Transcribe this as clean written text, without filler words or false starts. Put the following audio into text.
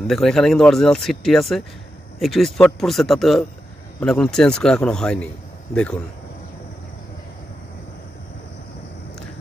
দেখুন এখানে কিন্তু অরিজিনাল সিটটি আছে, একটু স্পট পড়ছে, তাতে মানে কোনো চেঞ্জ করা এখনো হয়নি। দেখুন।